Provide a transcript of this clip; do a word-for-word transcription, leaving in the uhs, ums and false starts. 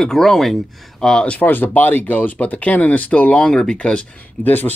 Growing uh, as far as the body goes, but the cannon is still longer because this was